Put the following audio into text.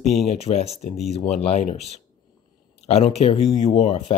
Being addressed in these one-liners. I don't care who you are,